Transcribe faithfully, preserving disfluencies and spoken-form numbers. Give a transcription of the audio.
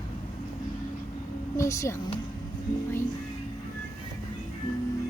มีเสียงไหม